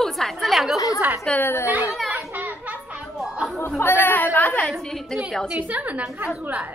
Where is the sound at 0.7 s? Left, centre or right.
Left.